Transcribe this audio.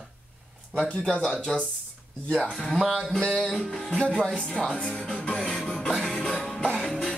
Like, you guys are just, yeah, mad man. Where do I start?